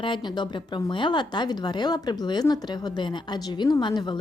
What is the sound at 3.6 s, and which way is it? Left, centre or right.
Speech, left.